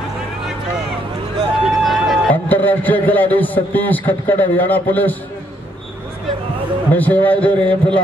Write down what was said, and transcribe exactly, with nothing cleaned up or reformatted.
अंतर्राष्ट्रीय खिलाड़ी सतीश खटकड़ हरियाणा पुलिस में सेवाएं दे रहे हैं फिलहाल।